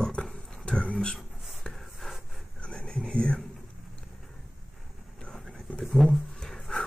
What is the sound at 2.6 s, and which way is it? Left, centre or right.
Whispering, left.